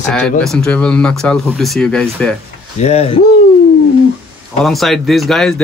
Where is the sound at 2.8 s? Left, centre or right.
Centre.